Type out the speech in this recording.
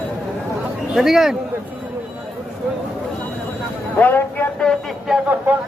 এদিকে। ভলেন্টিয়ারদের দৃষ্টি আকর্ষণ।